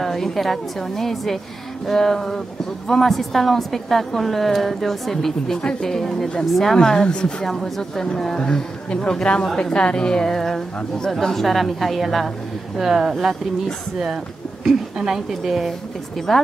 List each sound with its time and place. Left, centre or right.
0.0 s a woman's voice: centre; by 7.4 s left
7.4 s a man's voice: centre
12.7 s speech: centre
15.4 s a woman's voice: centre